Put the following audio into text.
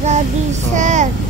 Gak bisa.